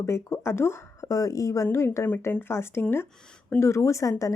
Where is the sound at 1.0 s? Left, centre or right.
Left.